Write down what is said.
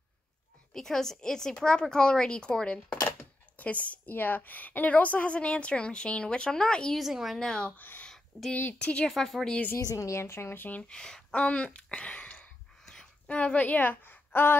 Because it's a proper caller ID corded. Yeah. And it also has an answering machine, which I'm not using right now. The TGF540 is using the answering machine. But yeah.